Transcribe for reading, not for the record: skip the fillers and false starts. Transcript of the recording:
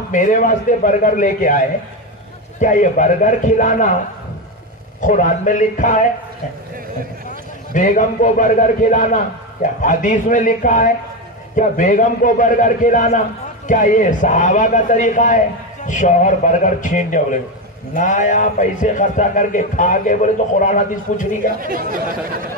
मेरे वास्ते बर्गर लेके आए, क्या ये बर्गर खिलाना कुरान में लिखा है? बेगम को बर्गर खिलाना क्या हदीस में लिखा है? क्या बेगम को बर्गर खिलाना क्या ये सहाबा का तरीका है? शौहर बर्गर छीन दिया, बोले ना या पैसे खर्चा करके खा के बोले तो कुरान हदीस पूछ रही क्या?